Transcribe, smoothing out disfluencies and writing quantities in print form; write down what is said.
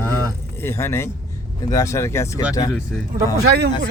এই হয় নাই, কিন্তু আশা রাখি আজকেরটা। ওটা পোষাই।